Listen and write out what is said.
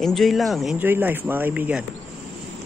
Enjoy lang, enjoy life mga kaibigan.